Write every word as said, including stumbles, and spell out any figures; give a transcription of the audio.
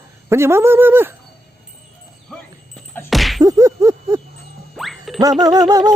มันอยู่มามามามา มามามามามา。